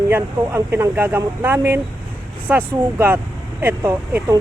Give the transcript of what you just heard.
Yan po ang pinanggagamot namin sa sugat. Itong